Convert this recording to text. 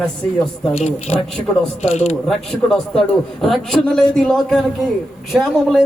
Messy వస్తాడు, రక్షకుడు వస్తాడు, రక్షకుడు వస్తాడు. రక్షణ లేదు ఈ లోకానికి, క్షేమం లేదు.